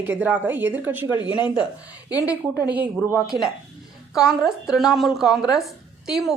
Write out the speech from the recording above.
எதிராக எதிர்க்கட்சிகள் இணைந்து இண்டி கூட்டணியை உருவாக்கின. காங்கிரஸ், திரிணாமுல் காங்கிரஸ், திமுக.